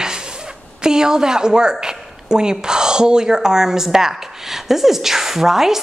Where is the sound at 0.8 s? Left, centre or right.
Centre.